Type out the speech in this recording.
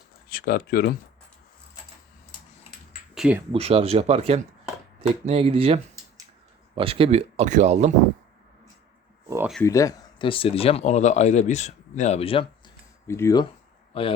Çıkartıyorum. Ki bu şarj yaparken tekneye gideceğim. Başka bir akü aldım. O aküyü de test edeceğim. Ona da ayrı bir ne yapacağım? Video.